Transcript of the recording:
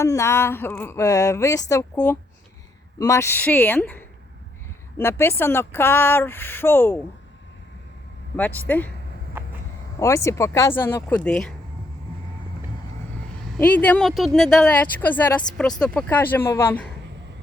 На виставку машин. Написано Car Show. Бачите? Ось і показано куди. І йдемо тут недалечко, зараз просто покажемо вам.